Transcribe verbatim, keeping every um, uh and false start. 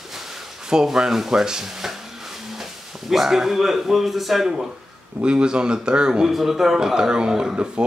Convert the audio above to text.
Fourth random question. We skipped, we went, what was the second one? We was on the third one. We was on the third one. The third one. The fourth.